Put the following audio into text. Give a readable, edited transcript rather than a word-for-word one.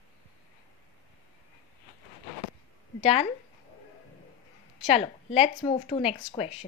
Done? Chalo, let's move to next question.